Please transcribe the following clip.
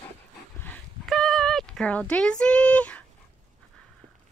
Good girl, Daisy.